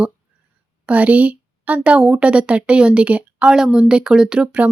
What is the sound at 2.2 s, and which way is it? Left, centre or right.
A woman's voice, centre.